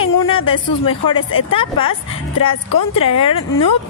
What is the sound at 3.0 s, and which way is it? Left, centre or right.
Speech, centre.